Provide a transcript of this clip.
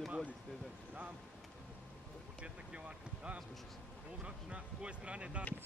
Bolje stezanje. Dam. Početak je ovakav. Dam. Povratna, koje strane dam.